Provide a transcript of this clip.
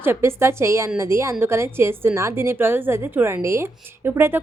చెప్పిస్తా చెయ్యి అన్నది, అందుకనే చేస్తున్నా. దీని ప్రాసెస్ అయితే చూడండి. ఇప్పుడైతే.